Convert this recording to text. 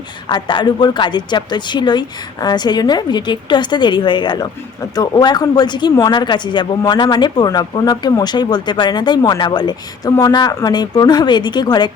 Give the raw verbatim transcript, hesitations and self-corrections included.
আর তার উপর কাজের চাপ তো ছিলই, সেই জন্য ভিডিওটি একটু আসতে দেরি হয়ে গেল। তো ও এখন বলছে কি মনার কাছে যাব। মনা মানে প্রণব, প্রণবকে মশাই বলতে পারে না, তাই মনা বলে। তো মনা মানে প্রণব এদিকে ঘরে।